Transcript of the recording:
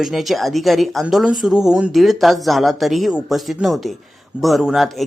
योजनेचे अधिकारी आंदोलन सुरू होऊन 1.5 तास झाला तरीही उपस्थित नव्हते. भर उन्हात.